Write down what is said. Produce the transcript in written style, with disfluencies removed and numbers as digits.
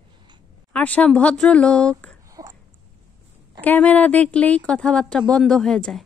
আরশাম ভদ্রলোক, ক্যামেরা দেখলেই কথাবার্তা বন্ধ হয়ে যায়।